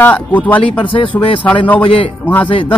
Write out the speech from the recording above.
कोतवाली पर से सुबह 9:30 बजे वहां से 10